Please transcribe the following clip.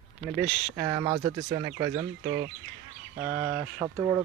মানে বেশ মাছ ধরতেছে অনেক কয়জন। তো সবচেয়ে বড়।